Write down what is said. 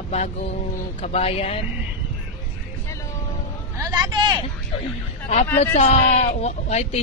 Bagong kabayan. Hello. Ano dati? Upload sa YT.